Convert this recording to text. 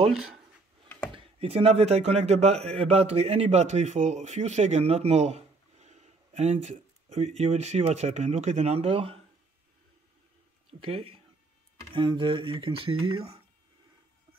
It's enough that I connect a battery, any battery, for a few seconds, not more, and you will see what's happened. Look at the number. Okay, and you can see here.